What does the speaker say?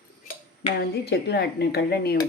நான் வந்து செக்கில் ஆட்டின கடலெண்ணெயை.